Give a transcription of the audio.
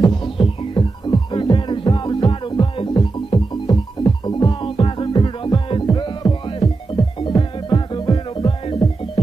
The candy shop inside the place. All massive, give me the bass. Yeah, boy. Hey, massive in the place.